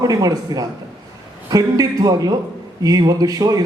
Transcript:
ಮಾಡಿಸ್ತೀರಾ ಅಂತ. ಖಂಡಿತವಾಗ್ಲೂ ಈ ಒಂದು ಶೋ.